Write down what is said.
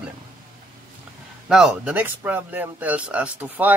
Now, the next problem tells us to find